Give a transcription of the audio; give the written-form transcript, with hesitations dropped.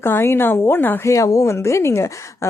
காயினாவோ நகையாவோ வந்து நீங்கள்